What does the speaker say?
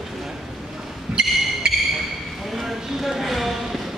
저희는 시작해요.